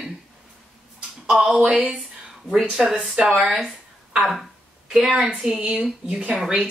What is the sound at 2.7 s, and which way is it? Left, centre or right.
Speech, centre.